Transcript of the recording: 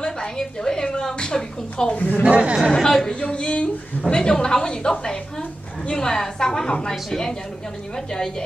Mấy bạn em chửi em hơi bị khùng khùng, hơi bị vô duyên, nói chung là không có gì tốt đẹp hết. Nhưng mà sau khóa học này thì em nhận được nhiều giá trị. Và.